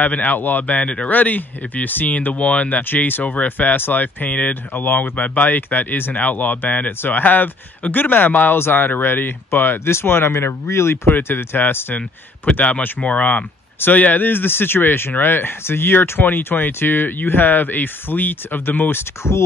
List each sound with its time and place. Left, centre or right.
0.0 s speech: left
4.8 s speech: left
5.1 s speech: left
10.4 s speech: left
11.1 s speech: left
13.7 s speech: left